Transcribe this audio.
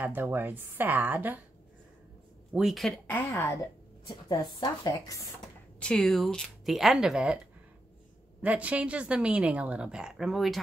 The word sad, we could add the suffix to the end of it that changes the meaning a little bit. Remember we